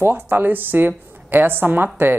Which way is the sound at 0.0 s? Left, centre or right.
Right.